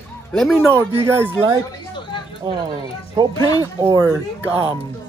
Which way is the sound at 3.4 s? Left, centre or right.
Centre.